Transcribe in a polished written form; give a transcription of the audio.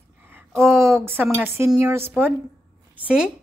Og sa mga seniors pod. See?